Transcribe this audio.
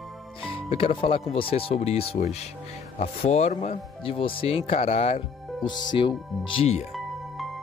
Eu quero falar com você sobre isso hoje. A forma de você encarar o seu dia.